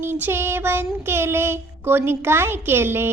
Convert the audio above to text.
जेवण केले, कोणी काय केले?